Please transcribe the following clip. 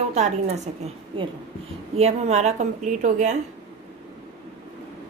उतार ही ना सकें। ये लो, ये अब हमारा कंप्लीट हो गया है।